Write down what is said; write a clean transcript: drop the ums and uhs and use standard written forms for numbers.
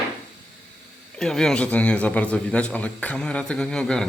Ja wiem, że to nie za bardzo widać, ale kamera tego nie ogarnia.